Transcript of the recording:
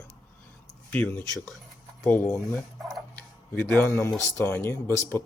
Півничок полонне, в ідеальному стані, без.